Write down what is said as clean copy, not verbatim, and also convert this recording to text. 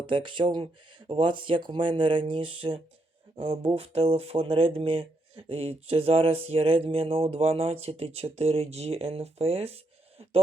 Якщо у вас, як в мене раніше, був телефон Redmi, чи зараз є Redmi Note 12 4G NFS, то